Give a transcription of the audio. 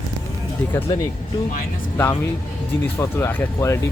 Decathlon একটু দামি জিনিসপত্র রাখে, কোয়ালিটি।